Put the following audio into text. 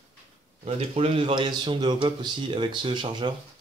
On a des problèmes de variation de hop-up aussi avec ce chargeur.